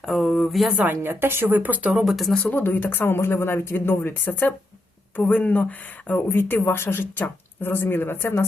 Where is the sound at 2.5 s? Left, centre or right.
Left.